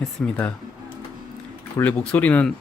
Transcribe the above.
했습니다. 원래 목소리는